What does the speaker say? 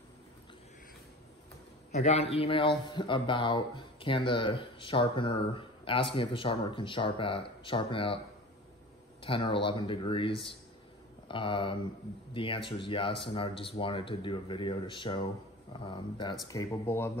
I got an email about can the sharpener, asking if the sharpener can sharpen at 10 or 11 degrees. The answer is yes, and I just wanted to do a video to show that's capable of.